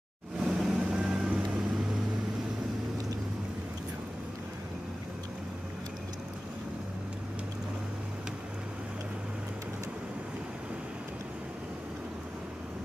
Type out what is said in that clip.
(no speech)